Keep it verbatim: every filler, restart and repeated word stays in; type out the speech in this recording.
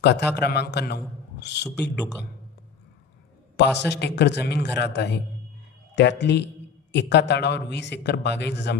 कथा क्रमांक नऊ, सुपीक डोकं. पासष्ट एकर जमीन घरात आहे. त्यातली एका तळावर वीस एकर बागायत जमीन.